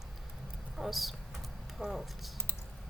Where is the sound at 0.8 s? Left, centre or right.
Centre.